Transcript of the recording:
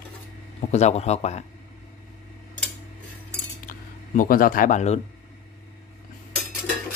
Một con dao gọt hoa quả. Một con dao thái bản lớn.